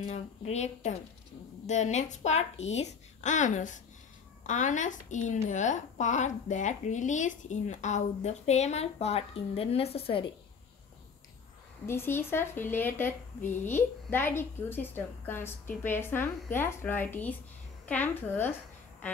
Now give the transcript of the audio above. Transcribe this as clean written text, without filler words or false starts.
Rectum. The next part is anus. Anus in the part that release in out the female part in the necessary. Diseases related with digestive system: constipation, gastritis, cancers.